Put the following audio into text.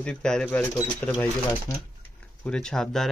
बहुत ही प्यारे प्यारे कबूतर है भाई के पास में, पूरे छापदार।